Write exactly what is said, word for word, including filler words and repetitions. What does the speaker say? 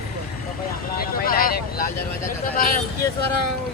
તો ભાઈ આપણા ભાઈ ડાયરેક્ટ લાલ દરવાજા જતા. એમટીએસ વાળા.